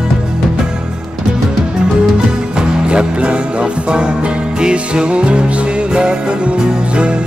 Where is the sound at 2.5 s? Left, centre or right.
Centre.